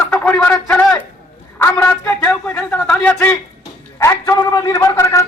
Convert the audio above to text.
পরিবারের ছেলে। আমরা আজকে কেউ কেউ এখানে যারা দাঁড়িয়ে আছি, একজনের উপর নির্ভর করে।